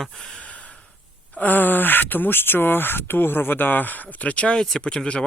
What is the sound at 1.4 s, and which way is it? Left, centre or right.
Speech, left.